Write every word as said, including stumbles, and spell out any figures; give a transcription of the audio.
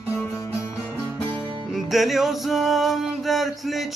Deli ozan dertli.